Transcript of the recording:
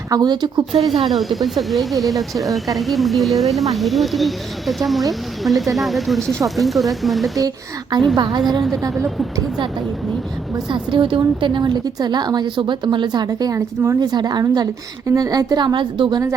अगोदरचे खूप सारे झाडं होते, पण सगळे गेले लक्ष, कारण की डिलिव्हरीला माहेरी होती मी, त्याच्यामुळे म्हटलं चला आता थोडीशी शॉपिंग करूयात म्हटलं ते. आणि बाळ झाल्यानंतर ना आपल्याला कुठेच जाता येत नाही. मग सासरे होते म्हणून त्यांना म्हटलं की चला माझ्यासोबत, मला झाडं काही आणायची, म्हणून हे झाडं आणून झाले, नाहीतर आम्हाला दोघांना.